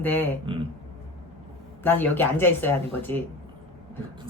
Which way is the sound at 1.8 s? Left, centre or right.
Centre.